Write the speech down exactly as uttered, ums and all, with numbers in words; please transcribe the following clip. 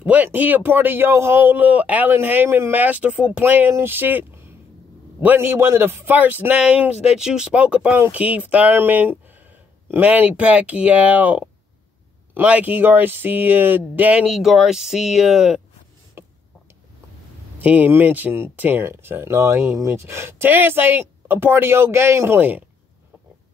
Wasn't he a part of your whole little Al Haymon masterful plan and shit? Wasn't he one of the first names that you spoke upon? Keith Thurman, Manny Pacquiao, Mikey Garcia, Danny Garcia. He ain't mentioned Terrence. No, he ain't mentioned. Terrence ain't a part of your game plan.